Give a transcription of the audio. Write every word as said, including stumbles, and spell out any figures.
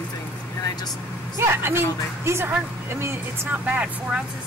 Things, and I just Yeah, I mean, these aren't, I mean, it's not bad. Four ounces.